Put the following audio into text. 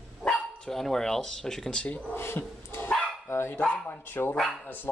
to anywhere else, as you can see. He doesn't mind children as